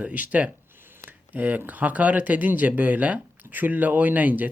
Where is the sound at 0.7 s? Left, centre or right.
Right.